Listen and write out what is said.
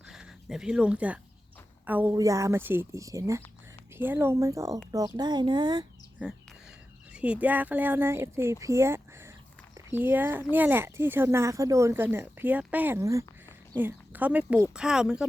เดี๋ยวพี่ลงจะ เอายามาฉีดอีกเห็นไหมเพี้ยลงมันก็ออกดอกได้นะ ฉีดยาก็แล้วนะ FC เพลี้ย เนี่ยแหละที่ชาวนาเขาโดนกันเนี่ยเพลี้ยแป้งนะเนี่ยเขาไม่ปลูกข้าวมันก็